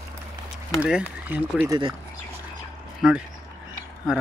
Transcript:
ನೋಡಿ ಹೆಂಗೆ ಕುಡಿತಿದೆ ನೋಡಿ.